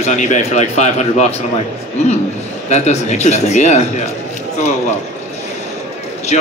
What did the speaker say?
On eBay for like $500, and I'm like, that doesn't make sense. Yeah. Yeah, it's a little low.